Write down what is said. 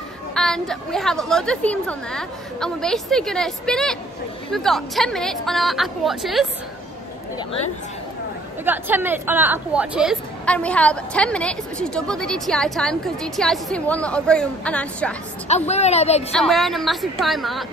And we have loads of themes on there, and we're basically gonna spin it. We've got 10 minutes on our Apple Watches. You got mine? We've got 10 minutes on our Apple Watches, and we have 10 minutes, which is double the DTI time, because DTI is just in one little room, and I'm stressed. And we're in a big shop. And we're in a massive Primark.